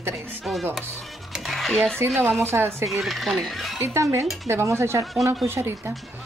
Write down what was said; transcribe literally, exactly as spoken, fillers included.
Tres o dos. Y así lo vamos a seguir poniendo. Y también le vamos a echar una cucharita.